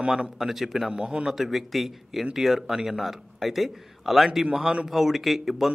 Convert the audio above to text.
సమానం అని చెప్పిన మహోన్నత వ్యక్తి ఎన్టీఆర్ అని అన్నారు. అయితే అలాంటి మహానుభావుడికే ఇబ్బందులు.